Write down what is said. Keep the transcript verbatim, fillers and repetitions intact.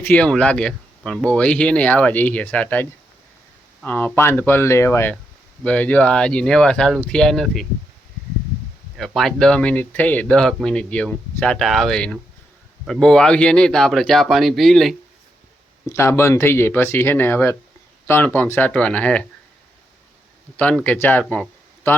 એવું લાગે, પણ બહુ અહીં નહીં, આવા જ અહીં સાટા જ પાંદ પલ્લે એવા. જો આ હજી નેવા ચાલુ થયા નથી, પાંચ દસ મિનિટ થઈ, દહક મિનિટ જેવું સાટા આવે એનું. પણ બહુ આવીએ નહીં તો આપણે ચા પાણી પી લઈ, ત્યાં બંધ થઈ જાય. પછી છે ને હવે ત્રણ પંપ છાંટવાના હે, ત્રણ કે ચાર પંપ. ત્રણ.